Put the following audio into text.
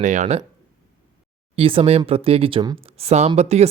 തന്നെയാണ്. ഈ സമയം പ്രത്യേകിച്ചും സാമ്പത്തിക.